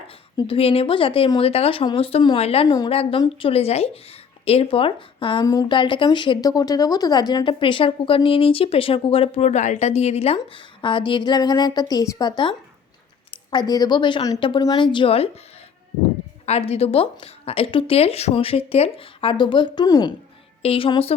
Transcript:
ধুয়ে নেব যাতে এর মধ্যে থাকা সমস্ত ময়লা নোংরা একদম চলে যায়। এরপর মুগ ডালটাকে আমি সেদ্ধ করতে দেবো। তো তার জন্য একটা প্রেশার কুকার নিয়ে নিয়েছি। প্রেশার কুকারে পুরো ডালটা দিয়ে দিলাম। দিয়ে দিলাম এখানে একটা তেজপাতা, আর দিয়ে দেবো বেশ অনেকটা পরিমাণে জল, আর দিয়ে দেবো একটু তেল, সর্ষের তেল, আর দেবো একটু নুন। এই সমস্ত।